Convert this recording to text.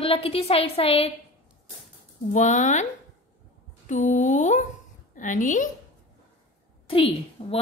किती साईड्स आहेत? 1, 2 आणि 3.